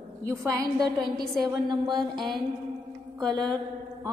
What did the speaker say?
You find the 27 number and color.